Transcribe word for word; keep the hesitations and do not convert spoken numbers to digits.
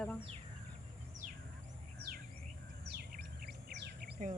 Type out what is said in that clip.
தான்.